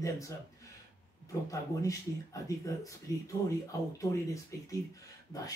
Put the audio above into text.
Protagoniștii, adică scriitorii, autorii respectivi, dar